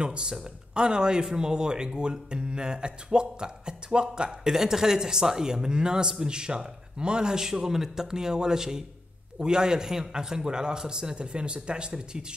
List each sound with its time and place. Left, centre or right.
0.0 s speech: right
4.5 s a man's voice: centre